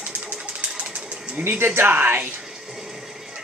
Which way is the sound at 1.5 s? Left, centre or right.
Right.